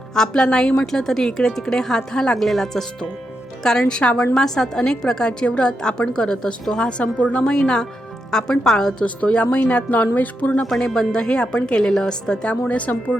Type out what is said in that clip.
आपला नाही म्हटलं तरी इकडे तिकडे हात हा लागलेलाच असतो, कारण श्रावण मासात अनेक प्रकारचे व्रत आपण करत असतो. हा संपूर्ण महिना आपण पाळत असतो. या महिन्यात नॉनव्हेज पूर्णपणे बंद हे आपण केलेलं असतं, त्यामुळे संपूर्ण.